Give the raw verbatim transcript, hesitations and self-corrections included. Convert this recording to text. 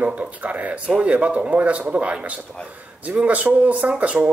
のと聞かれ、そういえばと思い出したことがありましたと。はい。自分が小さんか小